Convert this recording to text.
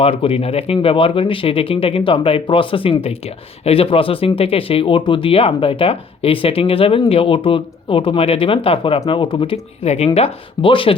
করি না, র্যাকিং ব্যবহার করি না, সেই র্যাকিংটা কিন্তু আমরা এই প্রসেসিং থেকে, এই যে প্রসেসিং থেকে সেই ওটু দিয়ে আমরা এটা এই সেটিংয়ে যাবেন, গিয়ে ওটু মারিয়ে দিবেন, তারপর আপনার অটোমেটিক র্যাকিংটা বসে।